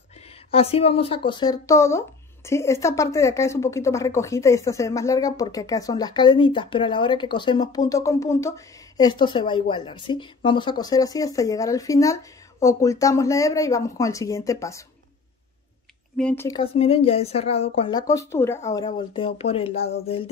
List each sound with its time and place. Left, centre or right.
0.5 s speech: centre
16.2 s speech: centre